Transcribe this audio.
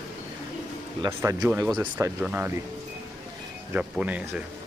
La stagione, cose stagionali giapponese.